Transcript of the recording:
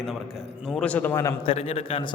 ർക്ക് 100% തിരഞ്ഞെടുക്കാൻ.